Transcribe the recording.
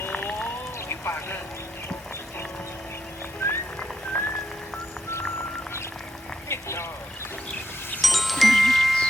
ผิวปากเลย